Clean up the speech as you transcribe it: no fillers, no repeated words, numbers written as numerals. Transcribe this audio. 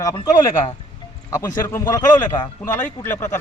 आपण कळवले का? आपण शहर प्रमुखाला कळवले का? कुणालाही कुठल्या प्रकारचं?